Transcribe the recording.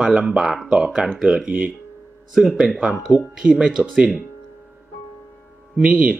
มาลำบากต่อการเกิดอีก ซึ่งเป็นความทุกข์ที่ไม่จบสิ้น มีอีก